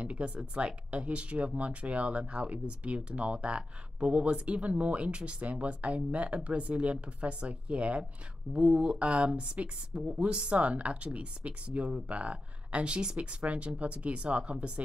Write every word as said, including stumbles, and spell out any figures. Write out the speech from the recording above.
Because it's like a history of Montreal and how it was built and all that. But what was even more interesting was I met a Brazilian professor here who um, speaks, whose son actually speaks Yoruba, and she speaks French and Portuguese, so our conversation.